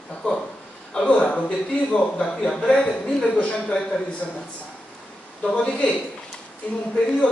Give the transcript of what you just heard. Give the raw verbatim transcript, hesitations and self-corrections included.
D'accordo? Allora l'obiettivo da qui a breve, milleduecento ettari di San Marzano. Dopodiché, in un periodo